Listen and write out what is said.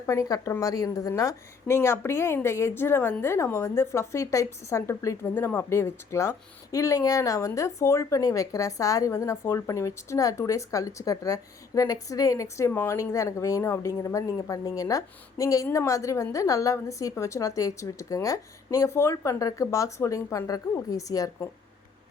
பண்ணி கட்டுற மாதிரி இருந்ததுன்னா நீங்கள் அப்படியே இந்த எட்ஜில் வந்து நம்ம வந்து fluffy types centre pleat வந்து நம்ம அப்படியே வச்சுக்கலாம். இல்லைங்க, நான் வந்து ஃபோல்ட் பண்ணி வைக்கிறேன், சாரீ வந்து நான் ஃபோல்ட் பண்ணி வச்சுட்டு நான் 2 டேஸ் கழித்து கட்டுறேன், இல்லை next day morning தான் எனக்கு வேணும் அப்படிங்கிற மாதிரி நீங்கள் பண்ணிங்கன்னா நீங்கள் இந்த மாதிரி வந்து நல்லா வந்து சீப்பை வச்சு நல்லா தேய்ச்சி விட்டுக்குங்க. நீங்கள் ஃபோல்ட் பண்ணுறதுக்கு, பாக்ஸ் ஃபோல்டிங் பண்ணுறதுக்கு உங்களுக்கு ஈஸியாக இருக்கும்.